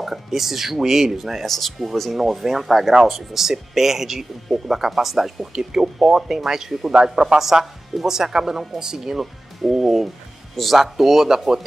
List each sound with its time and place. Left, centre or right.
0.0 s speech: centre
1.4 s speech: centre
2.1 s speech: centre
9.2 s speech: centre
10.5 s speech: centre
10.8 s speech: centre